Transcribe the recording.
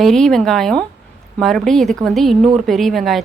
பெரிய வெங்காயம் மறுபடியும் இதுக்கு வந்து இன்னொரு பெரிய வெங்காயத்தை.